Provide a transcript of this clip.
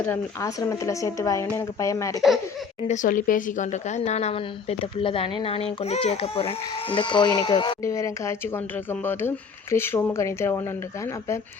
ஆசிரமத்தில் சேர்த்து வாயோன்னு எனக்கு பயமாக இருக்குது என்று சொல்லி பேசி கொண்டிருக்கேன். நான் அவன் பெற்ற பிள்ளை தானே, நானே கொண்டு சேர்க்க போகிறேன் இந்த குரோயினுக்கு. ரெண்டு பேரும் காய்ச்சி கொண்டிருக்கும்போது கிரிஷ் ரூமுக்கு நித்திர ஒன்று இருக்கான். அப்போ.